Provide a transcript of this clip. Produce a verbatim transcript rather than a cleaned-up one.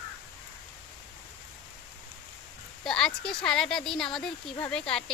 তো আজকে সারাটা দিন আমাদের কিভাবে কাটে।